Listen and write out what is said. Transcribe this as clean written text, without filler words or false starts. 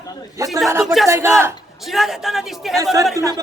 हे तुम्हाला पटतंय का? शिव्या देताना दिसते, हे बरोबर आहे का?